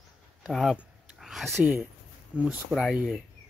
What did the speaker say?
तो आप हंसिए, मुस्कुराइए।